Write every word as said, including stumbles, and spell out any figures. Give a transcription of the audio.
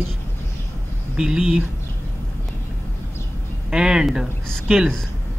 Belief and skills.